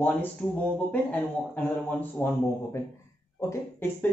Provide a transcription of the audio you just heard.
One is 2 bromopropane and another one is 1 bromopropane. Okay, explain